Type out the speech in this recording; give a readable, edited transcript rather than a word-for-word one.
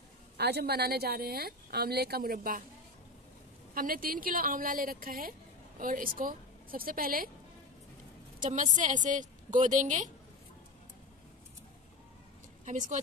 आज हम बनाने जा रहे हैं आंवले का मुरब्बा। हमने 3 किलो आंवला ले रखा है और इसको सबसे पहले चम्मच से ऐसे गो देंगे। हम इसको।